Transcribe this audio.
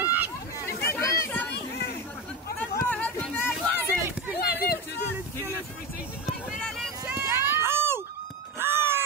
Oh!